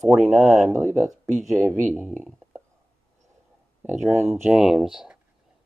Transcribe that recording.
49, I believe that's BJV. Edgerrin James.